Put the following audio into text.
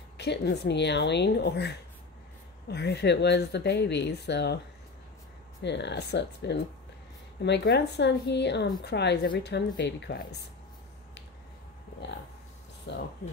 kittens meowing or if it was the baby. So yeah, so it's been, and my grandson, he cries every time the baby cries. Yeah, so.